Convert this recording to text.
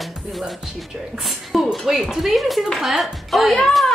We love cheap drinks. Ooh, wait, do they even see the plant? Oh yeah!